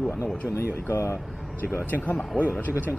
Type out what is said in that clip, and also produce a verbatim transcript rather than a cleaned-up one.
入，那我就能有一个这个健康码。我有了这个健。